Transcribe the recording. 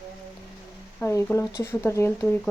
আর এগুলো হচ্ছে সুতার রেল তৈরি।